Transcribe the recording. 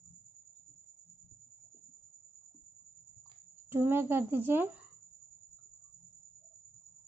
2 में कर दीजिए।